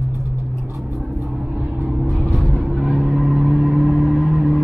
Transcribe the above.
(no speech)